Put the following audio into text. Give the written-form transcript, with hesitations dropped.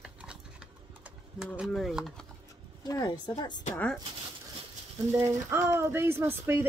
You know what I mean? Yeah, so that's that. And then, oh, these must be the